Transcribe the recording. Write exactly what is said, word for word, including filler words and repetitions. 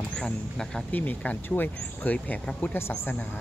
ำคัญนะคะที่มีการช่วยเผยแผ่พระพุทธศาสนา